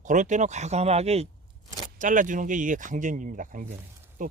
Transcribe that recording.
그럴 때는 과감하게 잘라주는 게 이게 강정입니다. 강정. 또.